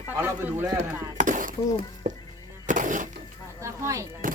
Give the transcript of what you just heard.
เอาเราไปดูแลกัน จะห้อย